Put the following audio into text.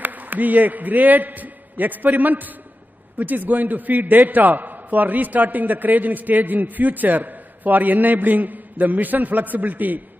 Be a great experiment which is going to feed data for restarting the cryogenic stage in future for enabling the mission flexibility.